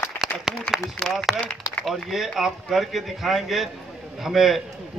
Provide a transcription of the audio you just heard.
अटूट विश्वास है और ये आप करके दिखाएंगे। हमें।